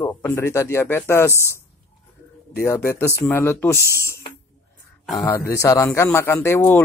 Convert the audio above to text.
Penderita diabetes, diabetes mellitus. Nah, disarankan makan tiwul.